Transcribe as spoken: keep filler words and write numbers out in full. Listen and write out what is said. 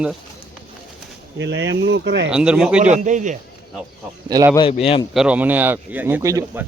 એટલે એમ નો કરાય. અંદર મૂકી દો. ઓલાને દઈ દે. એલા ભાઈ, એમ કરો, મને આ મૂકી દો.